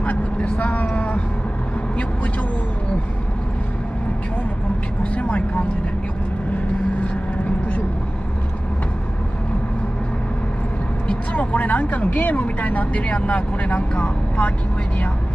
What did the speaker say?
なくてさ、よっこいしょ。今日もこの結構狭い感じで、よっこいしょ。いつもこれなんかのゲームみたいになってるやんな。これなんかパーキングエリア。